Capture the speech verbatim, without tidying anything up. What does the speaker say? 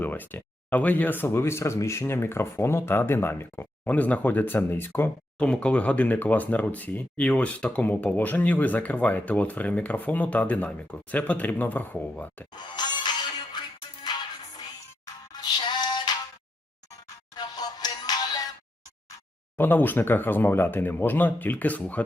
Особливості. Але є особливість розміщення мікрофону та динаміку. Вони знаходяться низько, тому коли годинник у вас на руці, і ось в такому положенні ви закриваєте отвори мікрофону та динаміку. Це потрібно враховувати. По навушниках розмовляти не можна, тільки слухати.